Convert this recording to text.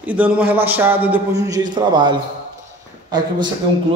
E dando uma relaxada depois de um dia de trabalho. Aqui você tem um